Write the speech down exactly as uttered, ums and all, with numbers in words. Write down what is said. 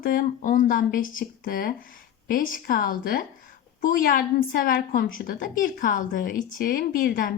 ondan beş çıktı. beş kaldı. Bu yardımsever komşuda da bir kaldığı için birden